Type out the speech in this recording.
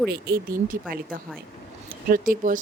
করে এই দিনটি পালিত হয়। প্রত্যেক বছর।